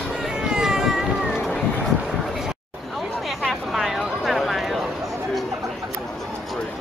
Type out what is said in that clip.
Only a half a mile. It's not a mile. 2, 3.